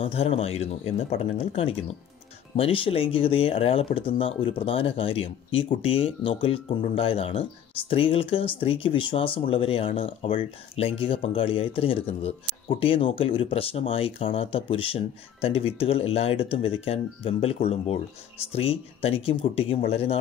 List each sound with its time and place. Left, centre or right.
0.0 s speech: left